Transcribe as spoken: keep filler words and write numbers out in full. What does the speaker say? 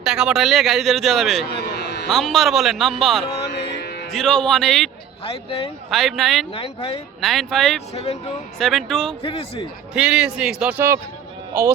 টাকা পাঠাইলে গাড়ি দিয়ে দেওয়া যাবে। নাম্বার বলেন, number. Zero one eight five nine five nine nine five nine five seven two seven two three six. Three six. দর্শক।